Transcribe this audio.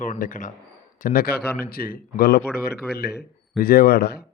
చూడండి, ఇక్కడ చిన్నకాకా నుంచి గొల్లపూడి వరకు వెళ్ళే విజయవాడ.